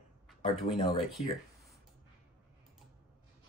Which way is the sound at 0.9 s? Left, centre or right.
Centre.